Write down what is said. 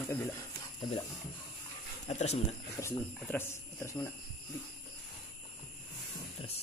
Kabila. Kabila. Atras muna. Atras dun. Atras. Atras muna. Atras.